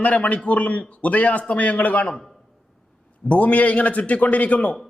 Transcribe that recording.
1.5 മണിക്കൂറിലും ഉദയാസ്തമയങ്ങൾ കാണും. ഭൂമിയെ ഇങ്ങനെ ചുറ്റിക്കൊണ്ടിരിക്കുന്നു.